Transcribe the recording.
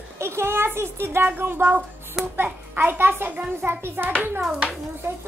E quem assiste Dragon Ball Super, aí tá chegando os episódios novos. Não sei se